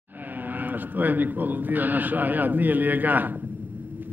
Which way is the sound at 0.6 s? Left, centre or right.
Right.